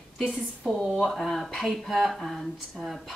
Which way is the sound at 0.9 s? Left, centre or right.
Centre.